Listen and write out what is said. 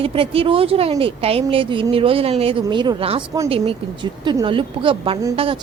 ఇది ప్రతిరోజు రాయండి, టైం లేదు ఇన్ని రోజులని లేదు, మీరు రాసుకోండి. మీకు జుట్టు నలుపుగా బండగా.